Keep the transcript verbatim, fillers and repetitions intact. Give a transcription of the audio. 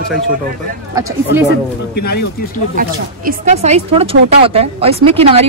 Size छोटा होता है। अच्छा, इसलिए किनारी होती है इसलिए। अच्छा, इसका साइज थोड़ा छोटा होता है और इसमें किनारी।